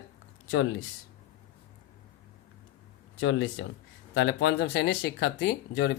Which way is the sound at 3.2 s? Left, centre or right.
Left.